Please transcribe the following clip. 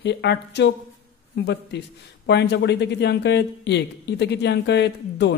हे 8 चौक 32. पॉईंटच्या पुढे इथं किती अंक आहेत? 1. इथं किती अंक आहेत? 2.